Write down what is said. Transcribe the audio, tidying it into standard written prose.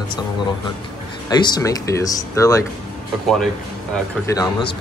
It's on a little hook. I used to make these. They're like aquatic kokedamas,